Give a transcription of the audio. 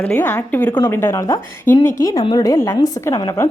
அதுலேயும் ஆக்டிவ் இருக்கணும் அப்படின்றதுனால தான் இன்றைக்கி நம்மளுடைய லங்ஸுக்கு நம்ம என்ன பண்ணுறோம்?